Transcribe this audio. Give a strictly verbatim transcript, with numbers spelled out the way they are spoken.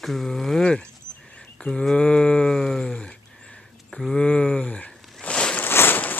Good. Good. Good.